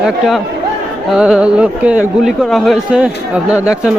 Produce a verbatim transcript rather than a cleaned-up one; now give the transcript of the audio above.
একটা আহ, লোককে গুলি করা হয়েছে, আপনারা দেখছেন।